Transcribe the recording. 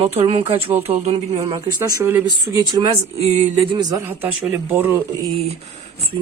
Motorumun kaç volt olduğunu bilmiyorum arkadaşlar. Şöyle bir su geçirmez ledimiz var. Hatta şöyle boru suyun.